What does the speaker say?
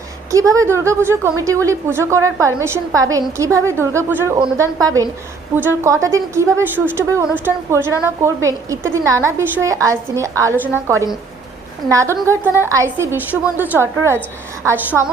কিভাবে দুর্গাপুজো কমিটিগুলি পুজো করার পারমিশন পাবেন, কিভাবে দুর্গাপুজোর অনুদান পাবেন, পুজোর কটা দিন কিভাবে সুষ্ঠুভাবে অনুষ্ঠান পরিচালনা করবেন ইত্যাদি নানা বিষয়ে আজ তিনি আলোচনা করেন। নাদনঘাট থানার আইসি বিশ্ববন্ধু চট্টরাজ আজ।